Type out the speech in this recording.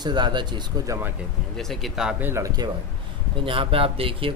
से ज़्यादा चीज़ को जमा कहते हैं, जैसे किताबें, लड़के वगैरह। तो यहाँ पे आप देखिए।